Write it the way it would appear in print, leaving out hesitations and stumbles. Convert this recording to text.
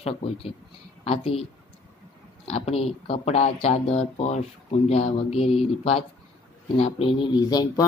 હોય છે. આથી આપણે કપડાં, ચાદર, પર્સ, પૂંજા વગેરેની ભાત અને આપણે એની ડિઝાઇન પણ.